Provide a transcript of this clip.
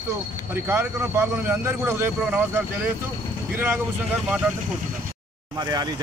మరి కార్యక్రమం పాల్గొన్న మీ అందరికీ కూడా హృదయపూర్వక నమస్కారాలు తెలియజేస్తూ గిరి నాగభూషణం గారు మాట్లాడుతూ కోరుతున్నారు. हमारे अली।